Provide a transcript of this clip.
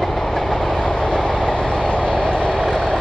(no speech)